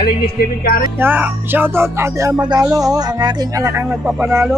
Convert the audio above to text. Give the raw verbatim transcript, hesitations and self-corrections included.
Galing ni Stephen Curry. Kaya, shoutout Ate Magalo, oh, ang aking anak ang nagpapanalo.